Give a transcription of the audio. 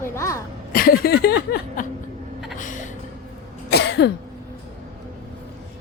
It up.